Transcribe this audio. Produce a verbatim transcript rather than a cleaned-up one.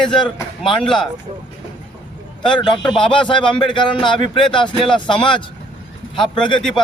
जर मांडला तर डॉक्टर बाबासाहेब आंबेडकरांना अभिप्रेत असलेला समाज हा प्रगती.